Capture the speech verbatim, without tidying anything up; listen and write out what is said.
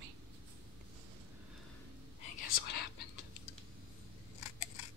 Me. And guess what happened?